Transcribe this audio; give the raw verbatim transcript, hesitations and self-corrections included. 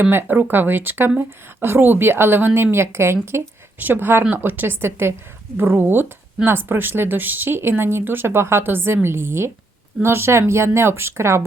Рукавичками, грубі, але вони м'якенькі, щоб гарно очистити бруд. У нас пройшли дощі і на ній дуже багато землі. Ножем я не обшкрабую.